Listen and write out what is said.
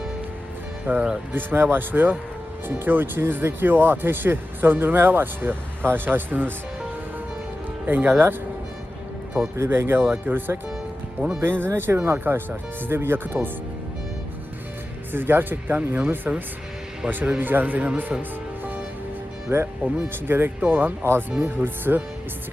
düşmeye başlıyor. Çünkü o içinizdeki o ateşi söndürmeye başlıyor karşılaştığınız engeller. Torpili bir engel olarak görürsek onu benzine çevirin arkadaşlar. Sizde bir yakıt olsun. Siz gerçekten inanırsanız, başarabileceğinize inanırsanız ve onun için gerekli olan azmi, hırsı,